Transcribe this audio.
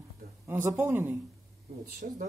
Да. Он заполненный? Нет, сейчас да.